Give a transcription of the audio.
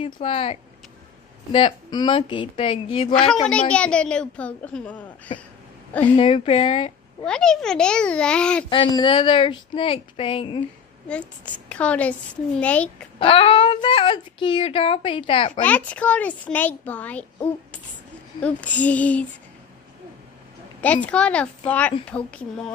You like that monkey thing. You like I want to get a new Pokemon. A new parent? What even is that? Another snake thing. That's called a snake bite. Oh, that was cute. I'll be that one. That's called a snake bite. Oops. Oopsies. That's called a fart Pokemon.